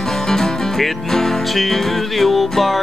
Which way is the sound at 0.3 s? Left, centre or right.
Centre.